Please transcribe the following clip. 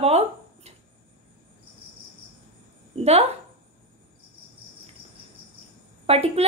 About the particular.